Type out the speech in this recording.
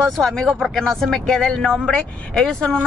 Su amigo, porque no se me queda el nombre. Ellos son unos